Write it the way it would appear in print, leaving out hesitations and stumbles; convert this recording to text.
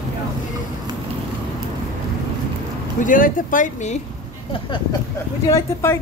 Would you like to fight me? Would you like to fight